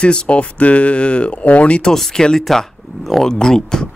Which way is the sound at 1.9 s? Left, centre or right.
Centre.